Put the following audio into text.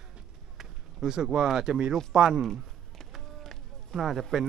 รู้สึกว่าจะมีรูปปั้น น่าจะเป็น